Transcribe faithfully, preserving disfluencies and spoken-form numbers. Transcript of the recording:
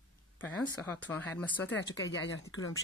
Persze, a hatvanhármas, szóval tényleg csak egy árnyalatnyi különbség.